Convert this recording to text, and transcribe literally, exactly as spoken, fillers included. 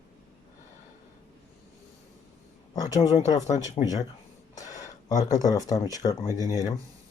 Parçamız ön taraftan çıkmayacak. Arka taraftan bir çıkartmayı deneyelim.